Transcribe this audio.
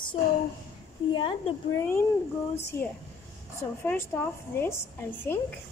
So yeah, the brain goes here. So first off, this, I think.